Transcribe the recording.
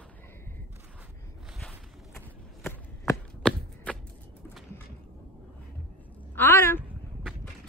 Autumn.